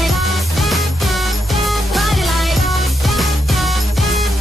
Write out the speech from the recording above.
Party like.